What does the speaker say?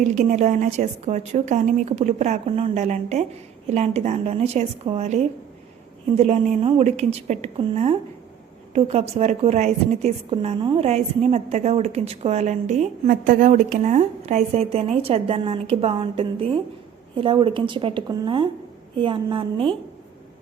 గిన్నెలో అయినా చేసుకోవచ్చు, కానీ మీకు పులుపు రాకుండా ఉండాలంటే ఇలాంటి దానిలోనే చేసుకోవాలి. ఇందులో నేను ఉడికించి పెట్టుకున్న 2 కప్స్ వరకు రైస్ని తీసుకున్నాను. రైస్ని మెత్తగా ఉడికించుకోవాలండి. మెత్తగా ఉడికిన రైస్ అయితేనే చద్దన్నానికి బాగుంటుంది. ఇలా ఉడికించి పెట్టుకున్న ఈ అన్నాన్ని